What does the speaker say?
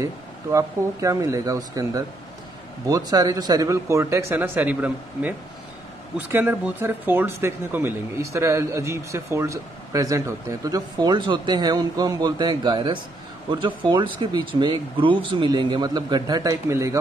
तो आपको क्या मिलेगा उसके अंदर, बहुत सारे जो सेरिब्रल कोर्टेक्स है ना सेरिब्रम में, उसके अंदर बहुत सारे फोल्ड्स देखने को मिलेंगे। इस तरह अजीब से फोल्ड्स प्रेजेंट होते हैं। तो जो फोल्ड्स होते हैं उनको हम बोलते हैं गायरस, और जो फोल्ड्स के बीच में एक ग्रूव्स मिलेंगे, मतलब गड्ढा टाइप मिलेगा।